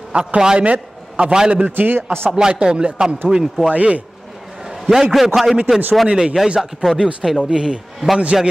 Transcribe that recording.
A climate, availability, a supply tawm leh tam thu in pua hi. Hiai grape kha ei miten suan hileh hiai zah ki produce theilou di hi. Bang ziak